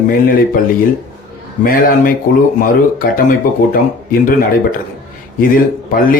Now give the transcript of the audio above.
மேல்நிலைப் பள்ளியில் மேலாண்மை குழு மறு கட்டமைப்பு கூட்டம் இன்று நடைபெற்றது. இதில் பள்ளி